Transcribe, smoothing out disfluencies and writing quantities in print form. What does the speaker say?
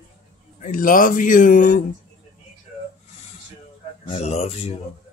I love you. I love you.